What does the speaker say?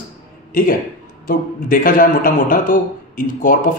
ठीक है। तो देखा जाए मोटा मोटा तो कॉर्प ऑफ